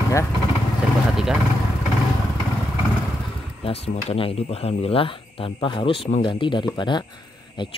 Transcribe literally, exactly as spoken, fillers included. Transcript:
Ya, bisa diperhatikan. Ya, si motornya hidup alhamdulillah tanpa harus mengganti daripada E C U.